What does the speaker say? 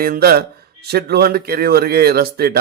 ಶಿಡ್ಲುಹಂಡ್ ಕೆರೆಯವರೆಗೆ ರಸ್ತೆ.